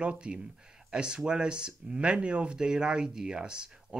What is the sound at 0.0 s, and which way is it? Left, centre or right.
Speech, right.